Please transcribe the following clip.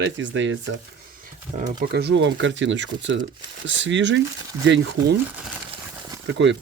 Третій, здається. Покажу вам картиночку. Це свіжий дяньхун. Такий.